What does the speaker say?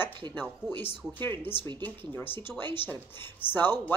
Exactly know who is who here in this reading in your situation. So what